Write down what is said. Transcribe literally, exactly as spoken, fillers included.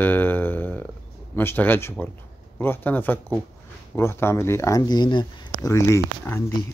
ما اشتغلش برضو. رحت أنا فكه ورحت اعمل إيه؟ عندي هنا relay، عندي.